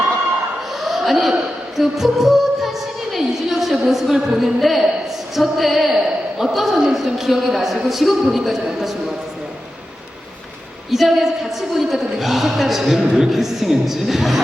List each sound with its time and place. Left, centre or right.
0.7 s laughter: centre
1.3 s singing: centre
5.3 s a man's voice: centre
10.9 s a man's voice: centre